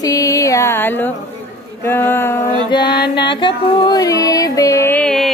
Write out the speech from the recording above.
Siyalo Janakpuri.